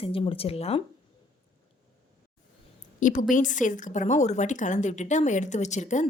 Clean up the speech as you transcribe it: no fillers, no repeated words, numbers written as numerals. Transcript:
செஞ்சு முடிச்சிடலாம். இப்போ பீன்ஸ் செய்ததுக்கப்புறமா ஒரு வாட்டி கலந்து விட்டுட்டு நம்ம எடுத்து வச்சுருக்க.